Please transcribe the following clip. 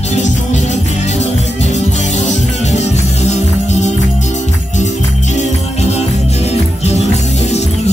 Quiero alabarte y adorarte solo.